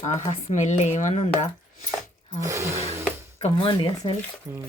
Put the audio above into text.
ఆహా, స్మెల్ ఏమన్నా ఉందా? ఆహా, కమ్మ ఉంది స్మెల్.